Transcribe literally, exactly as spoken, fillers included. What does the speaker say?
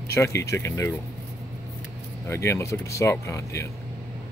Chunky chicken noodle. Again, let's look at the salt content.